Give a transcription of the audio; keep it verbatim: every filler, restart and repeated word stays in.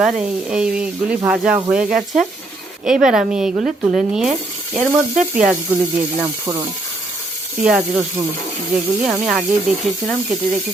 এই এইগুলি ভাজা হয়ে গেছে। এইবার আমি এইগুলি তুলে নিয়ে এর মধ্যে পেঁয়াজগুলি দিয়ে দিলাম ফোড়ন, পেঁয়াজ রসুন যেগুলি আমি আগেই দেখিয়েছিলাম কেটে রেখে।